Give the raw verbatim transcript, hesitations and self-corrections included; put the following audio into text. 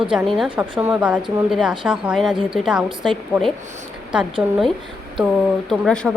জানি না, সবসময় বালাজি মন্দিরে আসা হয় না, যেহেতু এটা আউটসাইড পড়ে তার জন্যই। তো তোমরা সবাই।